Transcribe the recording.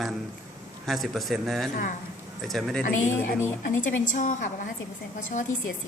ณ50%นะ ค่ะ อาจารย์ไม่ได้ อันนี้ ดึงเลยไม่รู้ อันนี้จะเป็นช่อค่ะประมาณ50%เพราะช่อที่เสียสี